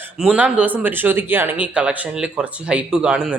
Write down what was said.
മൂന്നാം ദിവസം പരിശോധിക്കുകയാണെങ്കിൽ കളക്ഷനിൽ കുറച്ച് ഹൈപ്പ് കാണുന്നുണ്ട്.